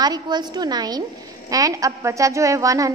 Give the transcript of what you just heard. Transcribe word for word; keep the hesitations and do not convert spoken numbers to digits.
R equals to nine and अब बचा जो है वन।